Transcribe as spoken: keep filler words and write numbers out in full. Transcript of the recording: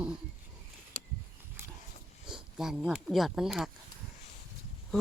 ย่านยอดยอดมันหัก